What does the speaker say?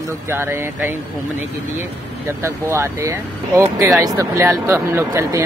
हम लोग जा रहे हैं कहीं घूमने के लिए, जब तक वो आते हैं। ओके गाइस, तो फिलहाल तो हम लोग चलते हैं।